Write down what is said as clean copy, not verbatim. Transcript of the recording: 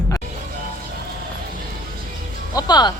오빠.